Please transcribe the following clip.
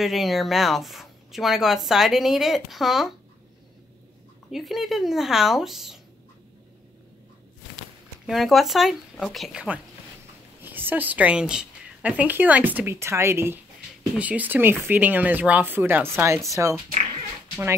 It in your mouth. Do you want to go outside and eat it? Huh? You can eat it in the house. You want to go outside? Okay, come on. He's so strange. I think he likes to be tidy. He's used to me feeding him his raw food outside, so when I